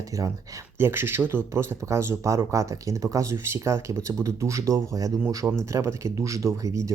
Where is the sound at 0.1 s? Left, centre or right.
Right.